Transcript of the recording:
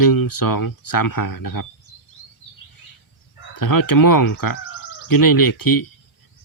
1235 นะครับ ถ้าเราจะมองก็อยู่ในเลขที่